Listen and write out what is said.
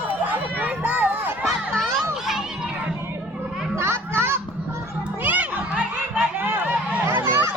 วิ่งได้ว่ะ จับจับ วิ่ง ไปเร็ว